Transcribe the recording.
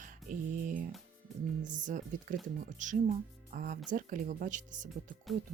і з відкритими очима. А в дзеркалі ви бачите себе такою,